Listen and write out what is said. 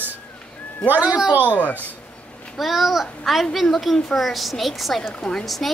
Why do you follow us? Well, I've been looking for snakes like a corn snake.